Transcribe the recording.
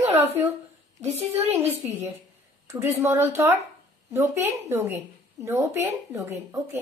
All of you. This is your English period. Today's moral thought, no pain, no gain. No pain, no gain. Okay.